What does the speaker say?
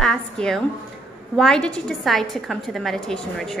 Ask you, why did you decide to come to the meditation retreat?